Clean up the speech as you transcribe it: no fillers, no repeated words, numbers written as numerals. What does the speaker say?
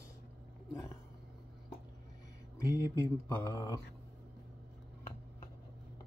비빔밥.